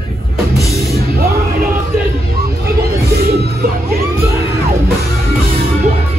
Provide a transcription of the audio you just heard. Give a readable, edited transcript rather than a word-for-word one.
All right, Austin, I want to see you fucking move!